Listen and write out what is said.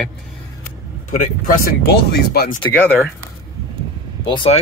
Pressing both of these buttons together, both sides.